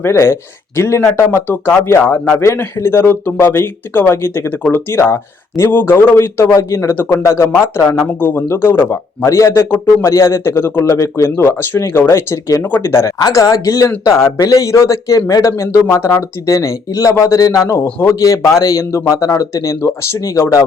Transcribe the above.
ವೇಳೆ ಗಿಲ್ಲಿ ನಟ ಮತ್ತು ಕಾವ್ಯ, ನಾವೇನು ಹೇಳಿದರೂ ತುಂಬಾ ವೈಯಕ್ತಿಕವಾಗಿ ತೆಗೆದುಕೊಳ್ಳುತ್ತೀರಾ? ನೀವು ಗೌರವಯುತವಾಗಿ ನಡೆದುಕೊಂಡಾಗ ಮಾತ್ರ ನಮಗೂ ಒಂದು ಗೌರವ. ಮರ್ಯಾದೆ ಕೊಟ್ಟು ಮರ್ಯಾದೆ ತೆಗೆದುಕೊಳ್ಳಬೇಕು ಎಂದು ಅಶ್ವಿನಿ ಗೌಡ ಎಚ್ಚರಿಕೆಯನ್ನು ಕೊಟ್ಟಿದ್ದಾರೆ. ಆಗ ಗಿಲ್ಲಿ ನಟ, ಬೆಲೆ ಇರೋದಕ್ಕೆ ಮೇಡಮ್ ಎಂದು ಮಾತನಾಡುತ್ತಿದ್ದೇನೆ, ಇಲ್ಲವಾದರೆ ನಾನು ಹೋಗೆ ಬಾರೆ ಎಂದು ಮಾತನಾಡುತ್ತೇನೆ ಎಂದು ಅಶ್ವಿನಿ ಗೌಡ.